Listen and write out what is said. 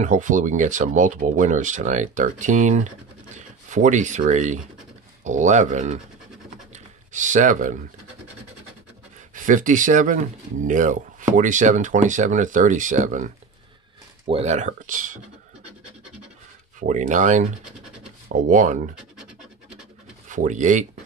Hopefully we can get some multiple winners tonight. 13, 43, 11, 7, 57? No. 47, 27, or 37. Boy, that hurts. 49, a 1, 48.